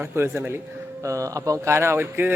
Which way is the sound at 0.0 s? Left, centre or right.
Right.